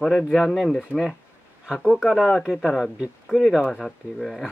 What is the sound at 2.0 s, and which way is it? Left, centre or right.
Speech, centre.